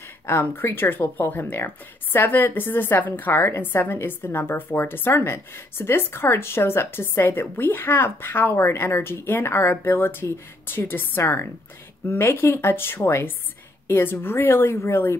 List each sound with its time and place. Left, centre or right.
0.3 s a woman's voice: left